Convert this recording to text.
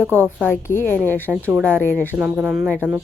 ഓഫാക്കി അതിന് ശേഷം ചൂടാറിയതിന് ശേഷം നമുക്ക് നന്നായിട്ടൊന്ന്